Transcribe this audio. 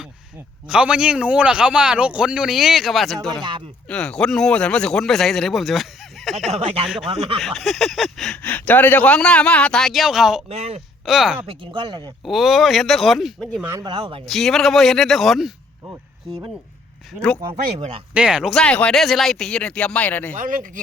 เขามายิงหนูแล้วเขามาลกขนอยู่นี่ก็ว่าซั่นตัว เออ ขนหนูว่าซั่น ว่าสิขนไปไสซั่นเด้ผมสิว่า เขาเจ้ามายามเจ้าของนาก่อน เจ้าได้เจ้าของนามาหาถ่าเกี่ยวข้าว แม่น เออ เอาไปกินก่อนแล้วเนี่ย โอ้ เห็นแต่ขน มันสิหมานบ่เฮาบัดนี้ ขี้มันก็บ่เห็น เห็นแต่ขน โอ้ย ขี้มันอยู่นำกองไฟพุ้นล่ะ เนี่ย ลูกชายข่อยเด้สิไล่ตีอยู่นี่ เตรียมไม้แล้วนี่ ว่านั่นก็